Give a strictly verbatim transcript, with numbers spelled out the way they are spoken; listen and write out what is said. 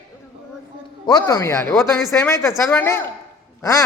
ఓత్వం ఇవ్వాలి. ఓత్వం ఇస్తే ఏమవుతుంది చదవండి. ఆ.